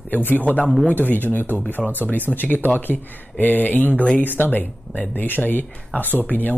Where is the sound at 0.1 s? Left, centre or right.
Left.